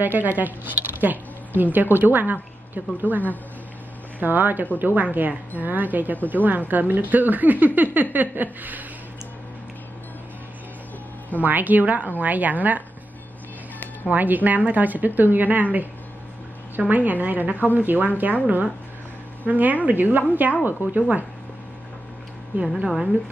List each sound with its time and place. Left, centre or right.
0.0 s a woman's voice: right
4.2 s speech: right
11.4 s speech: right
14.1 s speech: right
22.5 s speech: right